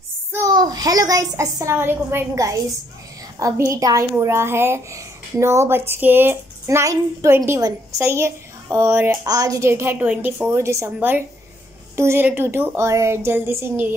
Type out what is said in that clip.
So hello guys, अस्सलाम वालेकुम। And guys अभी टाइम हो रहा है 9 बज के 9:21, सही है। और आज डेट है 24 दिसंबर 2022 और जल्दी से न्यू।